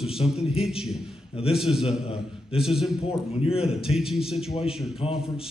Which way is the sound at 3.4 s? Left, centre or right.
Left.